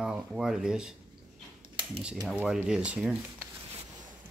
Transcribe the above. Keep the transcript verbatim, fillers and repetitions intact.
How wide it is. Let me see how wide it is here.